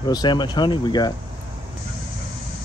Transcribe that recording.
Let's see how much honey we got.